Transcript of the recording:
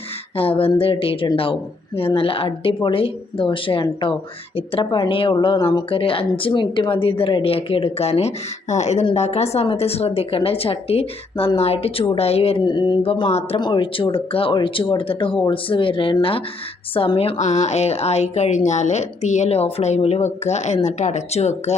വെന്ത് കിട്ടിയിട്ടുണ്ടാവും. നല്ല അടിപൊളി ദോശയാണ് കേട്ടോ. ഇത്ര പണിയേ ഉള്ളൂ. നമുക്കൊരു 5 മിനിറ്റ് മതി ഇത് റെഡിയാക്കി എടുക്കാൻ. ഇതുണ്ടാക്കാൻ സമയത്ത് ശ്രദ്ധിക്കേണ്ട, ചട്ടി നന്നായിട്ട് ചൂടായി വരുമ്പോൾ മാത്രം ഒഴിച്ചു കൊടുക്കുക. ഒഴിച്ചു കൊടുത്തിട്ട് ഹോൾസ് വരുന്ന സമയം ആയിക്കഴിഞ്ഞാൽ തീയെ ലോ ഫ്ലെയിമിൽ വെക്കുക. എന്നിട്ട് അടച്ചു വെക്കുക.